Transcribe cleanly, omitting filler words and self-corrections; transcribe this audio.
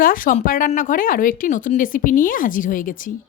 শম্পার রান্নাঘরে আরও একটি নতুন রেসিপি নিয়ে হাজির হয়ে গেছি।